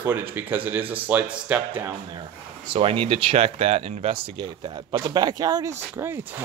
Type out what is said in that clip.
Footage because it is a slight step down there. So I need to check that, investigate that. But the backyard is great.